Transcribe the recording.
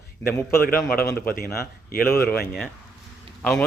இந்த 30 கிராம் வடை வந்து பார்த்திங்கன்னா 70 ரூபாய்ங்க. அவங்க.